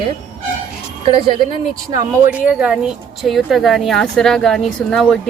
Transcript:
ఇక్కడ జగనన్న ఇచ్చిన అమ్మ ఒడియే కానీ, చేయూత కానీ, ఆసరా కానీ, సున్నా వడ్డీ.